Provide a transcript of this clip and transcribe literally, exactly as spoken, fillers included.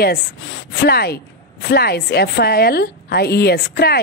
S. Fly, flies, F I L I E S. Cry.